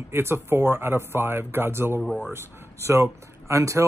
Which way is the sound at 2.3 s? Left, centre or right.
Right.